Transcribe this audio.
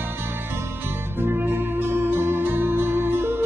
(no speech)